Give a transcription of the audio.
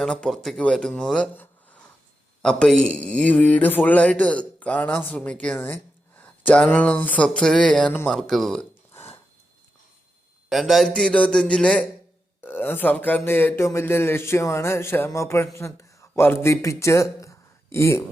പുറത്തേക്ക് വരുന്നത്. അപ്പോൾ ഈ വീട് ഫുള്ളായിട്ട് കാണാൻ ശ്രമിക്കണേ. ചാനലൊന്ന് സബ്സ്ക്രൈബ് ചെയ്യാനും മറക്കരുത്. 2025-ലെ സർക്കാരിന്റെ ഏറ്റവും വലിയ ലക്ഷ്യമാണ് ക്ഷേമ പെൻഷൻ വർദ്ധിപ്പിച്ച് ഈ.